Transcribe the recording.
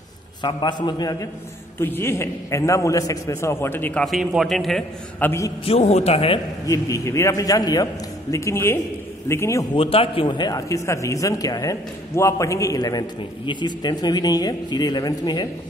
सब बात समझ में आ गया? तो ये है anomalous expansion of water, ये काफी इंपॉर्टेंट है। अब ये क्यों होता है, ये बिहेवियर आपने जान लिया, लेकिन ये होता क्यों है, आखिर इसका रीजन क्या है, वो आप पढ़ेंगे 11th में। ये चीज 10th में भी नहीं है, सीधे 11th में है।